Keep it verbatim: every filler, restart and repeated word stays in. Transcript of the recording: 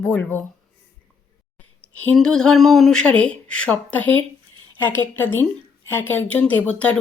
বলবো। হিন্দু ধর্ম অনুসারে সপ্তাহের এক একটা দিন এক একজন দেবতার।